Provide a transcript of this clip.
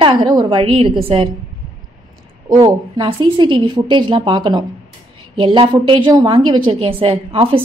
ஆகிற ஒரு வழி இருக்குது சார். ஓ, நான் சிசிடிவி ஃபுட்டேஜ்லாம் பார்க்கணும். எல்லா ஃபுட்டேஜும் வாங்கி வச்சுருக்கேன் சார். ஆஃபீஸ்.